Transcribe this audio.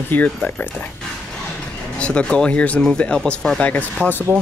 Here, the back right there. So the goal here is to move the elbows far back as possible.